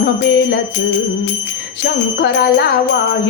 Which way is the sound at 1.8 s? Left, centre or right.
Left.